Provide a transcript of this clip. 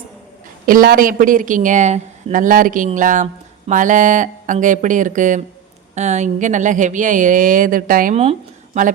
எல்லாரும் எப்படி இருக்கீங்க? நல்லா இருக்கீங்களா? மழை அங்கே எப்படி இருக்குது? இங்கே நல்லா ஹெவியாக ஏது டைமும் மழை.